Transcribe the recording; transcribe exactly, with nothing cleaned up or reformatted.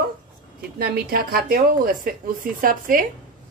जितना मीठा खाते हो वैसे उस हिसाब से।